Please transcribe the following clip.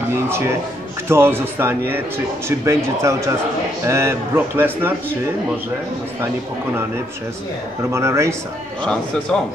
Kto zostanie, czy będzie cały czas Brock Lesnar, czy może zostanie pokonany przez Romana Reignsa. Szanse są.